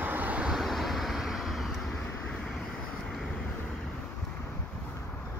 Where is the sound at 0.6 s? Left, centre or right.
Centre.